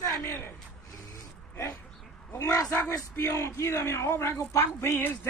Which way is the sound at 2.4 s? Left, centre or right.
Left.